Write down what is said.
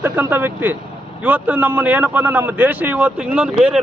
ತಕ್ಕಂಥ ವ್ಯಕ್ತಿ ಇವತ್ತು ನಮ್ಮನ್ನು ಏನಪ್ಪ ಅಂದ್ರೆ ನಮ್ಮ ದೇಶ ಇವತ್ತು ಇನ್ನೊಂದು ಬೇರೆ.